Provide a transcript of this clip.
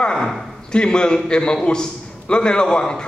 านที่เมืองเอมมาอุส และในระหว่าง